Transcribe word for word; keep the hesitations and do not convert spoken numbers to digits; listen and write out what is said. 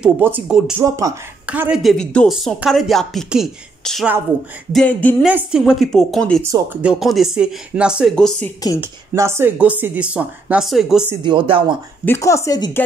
But e go drop am, carry Davido son, carry their pikin travel. Then the next thing wey people come dey talk, they come dey say na so e go see king, na so e go see this one, na so e go see the other one, because say the girl.